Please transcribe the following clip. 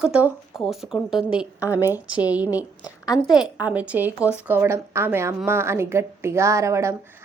కోసుకుంటుంది ఆమె చేయిని. అంతే, ఆమె చేయి కోసుకోవడం, ఆమె అమ్మ అని గట్టిగా అరవడం.